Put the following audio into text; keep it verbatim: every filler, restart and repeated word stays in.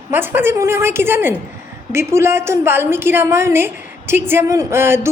মাঝে মাঝে মনে হয় কি জানেন, বিপুলায়তন বাল্মীকি রামায়ণে ঠিক যেমন।